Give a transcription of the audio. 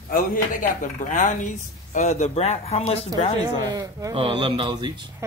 Over here they got the brownies. The brown. How much the brownies are? $11 each.